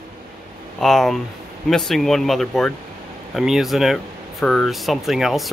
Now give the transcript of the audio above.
Missing one motherboard. I'm using it for something else.